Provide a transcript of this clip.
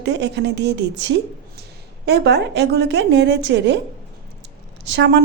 এখানে দিয়ে দিচ্ছি। এবার এগুলোকে নেড়ে চেড়ে সামান্য।